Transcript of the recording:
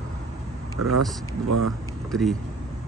Раз, два, три.